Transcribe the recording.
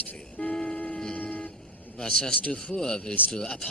Was hast du vor? Willst du abhauen?